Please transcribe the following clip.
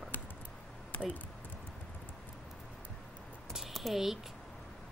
Wait. Take.